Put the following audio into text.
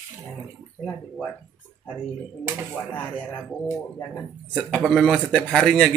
Ya, itulah dibuat hari ini, dibuatlah hari Rabu, jangan. Apa memang setiap harinya?